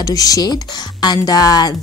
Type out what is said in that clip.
Shade, and